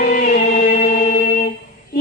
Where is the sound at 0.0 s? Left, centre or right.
Left.